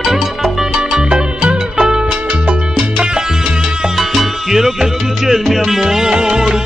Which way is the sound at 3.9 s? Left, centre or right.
Centre.